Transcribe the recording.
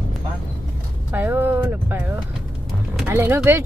Phải ô, được phải ô. À, lấy nó về.